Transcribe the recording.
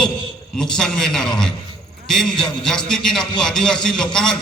नुकसान में ना रहे। टीम जास्ती किन आपको आदिवासी लोकान।